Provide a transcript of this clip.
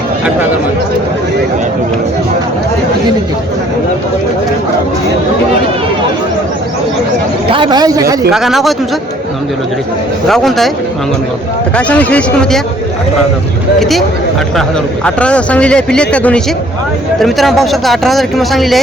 18,000. काय भाई? काका, नाव काय तुमचं? नामदेव लोजडे. गाव कोणतं आहे? अंगणगाव. तर काय सांगू शेळीची किंमत या? 18,000 रुपये. किती? 18,000 रुपये. 18,000 सांगलेली आहे. पिल्ले आहेत का दोन्हीचे? तर मित्रांनो, पाहू शकता, 18,000 किंमत सांगलेली आहे.